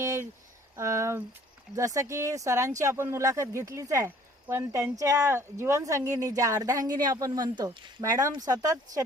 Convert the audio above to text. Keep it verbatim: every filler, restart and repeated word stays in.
अं, जसं की सरांची आपण मुलाखत घेतलीच आहे, पण त्यांच्या जीवनसंगिनी, ज्या अर्धांगिनी आपण म्हणतो, मॅडम सतत शेत.